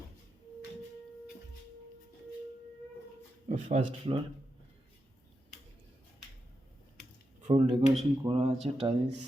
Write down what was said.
First floor full decoration করা আছে, tiles.